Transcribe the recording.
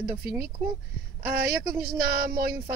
Do filmiku, jak również na moim